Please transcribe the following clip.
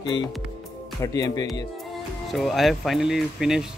30 ampere, yes. So I have finally finished.